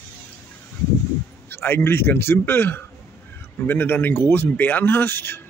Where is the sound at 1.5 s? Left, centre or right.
Left.